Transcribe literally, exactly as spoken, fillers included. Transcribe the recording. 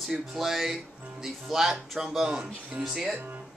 To play the flat trombone. Can you see it?